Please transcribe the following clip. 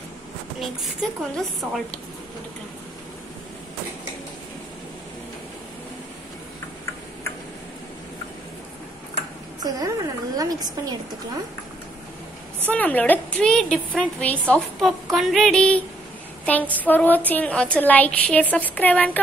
Next கொஞ்சம் salt போட்டுக்கலாம். So இதை நம்ம நல்லா மிக்ஸ் பண்ணி எடுத்துக்கலாம். ஸோ நம்மளோட 3 different ways of popcorn ready. Thanks for watching. Also like, share, subscribe and